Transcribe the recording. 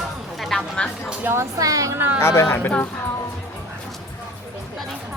แต่ดำนะ ย้อนแสงนะ เอาไปหันไปดู สวัสดีค่ะ